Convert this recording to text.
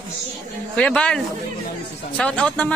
Kuya Bal, shout out naman.